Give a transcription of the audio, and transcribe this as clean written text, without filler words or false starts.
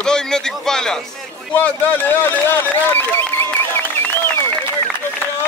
Todo Hypnotic Palace. Juan, dale, dale, dale, dale.